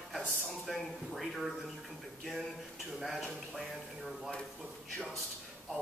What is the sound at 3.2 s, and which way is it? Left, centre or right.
Speech, centre.